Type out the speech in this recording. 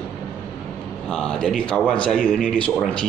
Jadi kawan saya ni dia seorang Cina.